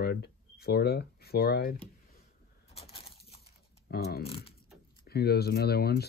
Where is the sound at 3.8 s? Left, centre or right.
Left.